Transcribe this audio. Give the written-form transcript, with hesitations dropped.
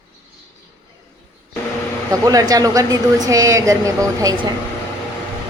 તો કુલર ચાલુ કરી દીધું છે, ગરમી બહુ થાય છે.